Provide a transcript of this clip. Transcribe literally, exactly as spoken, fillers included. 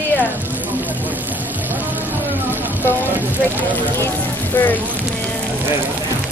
Yeah. Bone freaking eats birds, man.